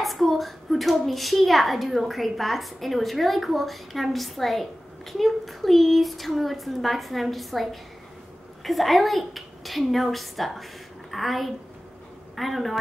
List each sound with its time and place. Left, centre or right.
0.0 s a child's voice: centre